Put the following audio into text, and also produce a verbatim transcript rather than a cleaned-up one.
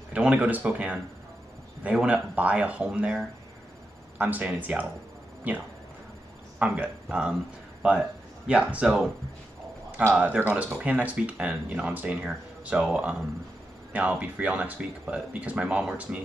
I don't want to go to Spokane. They want to buy a home there. I'm staying in Seattle. You know, I'm good. Um, but yeah, so uh, they're going to Spokane next week, and you know, I'm staying here. So um, yeah, I'll be free all next week, but because my mom works me.